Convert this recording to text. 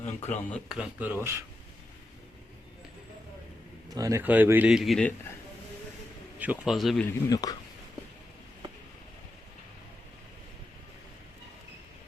Ön krankları var. Tane kaybı ile ilgili çok fazla bilgim yok.